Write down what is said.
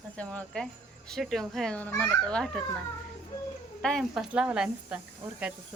त्याच्यामुळं काय शूटिंग होईल म्हणून मला तर वाटत नाही. टाइमपास लावलाय नुसता उरकायचं.